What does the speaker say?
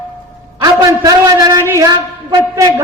आपण सर्वजणांनी ह्या प्रत्येक.